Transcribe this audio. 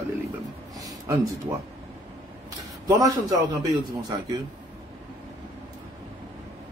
Li menm. Ann di 3. 3 machann sa yo kanpe, yo di konsa ke.